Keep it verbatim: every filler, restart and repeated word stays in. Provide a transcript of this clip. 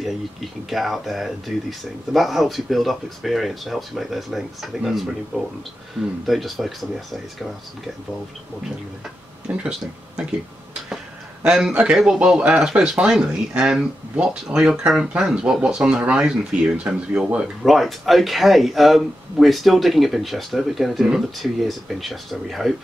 You know, you, you can get out there and do these things, and that helps you build up experience. It helps you make those links. I think that's Mm. really important. Mm. Don't just focus on the essays, go out and get involved more generally. Interesting. Thank you. Um, okay, well, well, uh, I suppose finally, um, what are your current plans? What, what's on the horizon for you in terms of your work? Right, okay. Um, we're still digging at Binchester. We're going to do Mm-hmm. another two years at Binchester, we hope.